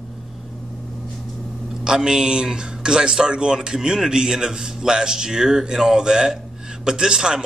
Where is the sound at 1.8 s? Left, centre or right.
Right.